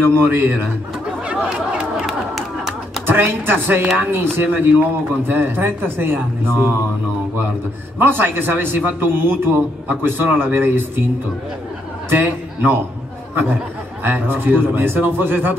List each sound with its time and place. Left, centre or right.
0.1 s a man's voice: right
1.2 s chatter: centre
2.0 s a sound: centre
3.1 s a man's voice: right
8.0 s a man's voice: right
12.1 s a man's voice: right